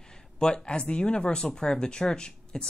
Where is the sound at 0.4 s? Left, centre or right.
Centre.